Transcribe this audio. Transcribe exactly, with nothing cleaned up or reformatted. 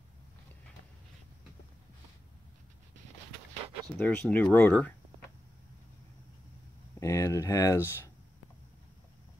So there's the new rotor, and it has